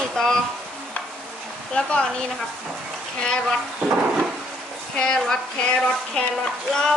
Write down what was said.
ต่อ แล้วก็อันนี้นะครับ แครอท แครอท แครอท แครอทเรา